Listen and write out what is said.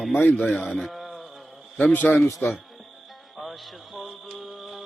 Bakmayın da yani. Değil mi Şahin Usta?